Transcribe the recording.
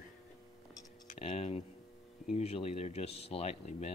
And usually they're just slightly bent.